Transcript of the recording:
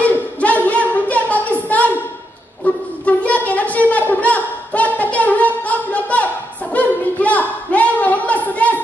जब ये मुल्क पाकिस्तान दुनिया के नक्शे पर उभरा तो थके हुए काफिलों को सुकून मिल गया। मैं मोहम्मद सुदैस।